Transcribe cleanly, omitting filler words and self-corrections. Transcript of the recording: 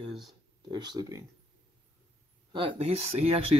Is they're sleeping. He actually.